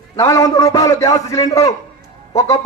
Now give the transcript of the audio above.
400 రూపాయలు gas cylinder. ఒక.